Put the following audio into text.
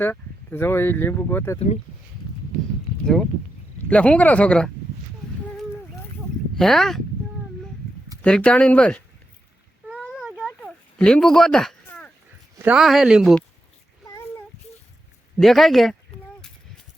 તો જો એ લીંબુ ગોતે તમે જો. એટલે શું કરો છોકરા? હે, દરેક તાણીને બોલ. લીંબુ ગોતા? ક્યાં હે લીંબુ? દેખાય કે?